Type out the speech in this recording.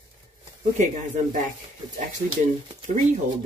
Okay, guys, I'm back. It's actually been 3 whole